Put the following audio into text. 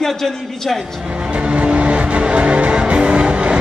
Spiaggia di Vicenzi.